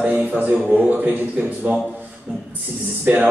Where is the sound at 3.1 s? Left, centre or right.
Right.